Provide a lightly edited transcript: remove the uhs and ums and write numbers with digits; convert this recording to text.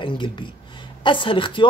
angle B. أسهل اختيار.